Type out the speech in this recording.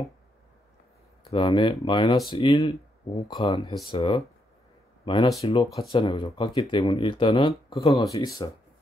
그 다음에 마이너스 1 우극한 해서 마이너스 1로 같잖아요. 그죠? 같기 때문에 일단은 극한값이 있어.